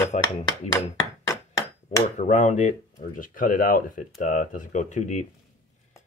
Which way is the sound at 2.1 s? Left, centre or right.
Left.